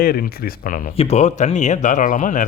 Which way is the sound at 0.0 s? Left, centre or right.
Left.